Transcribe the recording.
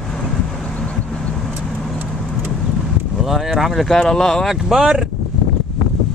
الله يرحم اللي قال الله أكبر.